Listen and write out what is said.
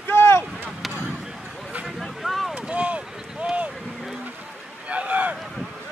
Go!